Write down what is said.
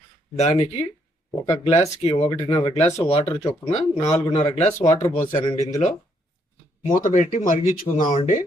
దానికి ఒక గ్లాస్కి 1.5 గ్లాసు వాటర్ చొప్పున 4.5 గ్లాస్ వాటర్ పోసానండి. ఇందులో మూత పెట్టి మరిగించుకుందామండి.